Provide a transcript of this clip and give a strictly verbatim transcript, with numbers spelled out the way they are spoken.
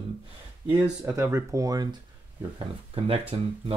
is at every point. You're kind of connecting.